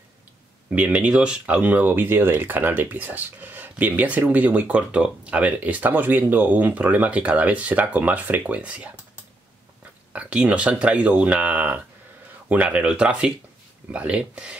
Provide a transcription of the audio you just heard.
Bienvenidos a un nuevo vídeo del canal de piezas. Bien, voy a hacer un vídeo muy corto. A ver, estamos viendo un problema que cada vez se da con más frecuencia. Aquí nos han traído una Renault Trafic, ¿vale?